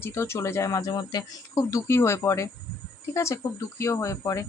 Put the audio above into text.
চলে যায় মাঝে মধ্যে, খুব দুঃখী হয়ে পড়ে, ঠিক আছে, খুব দুঃখীও হয়ে পড়ে।